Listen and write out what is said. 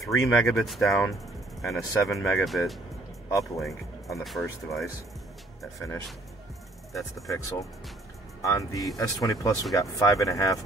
3 megabits down and a 7 megabit uplink on the first device that finished. That's the Pixel. On the S20 Plus, we got 5.5